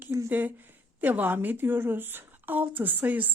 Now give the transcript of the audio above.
Şekilde devam ediyoruz. 6 sayısı.